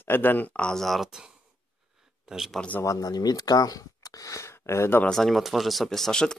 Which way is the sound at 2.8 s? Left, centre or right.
Left.